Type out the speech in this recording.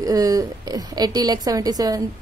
80 lakh 77.